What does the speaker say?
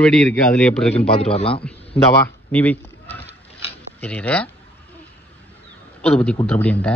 வெடி இருக்குது, அதில் எப்படி இருக்குன்னு பார்த்துட்டு வரலாம். இந்தா வா, நீ வை. தெரியுது ஊதுபத்தி கொடுத்துரு.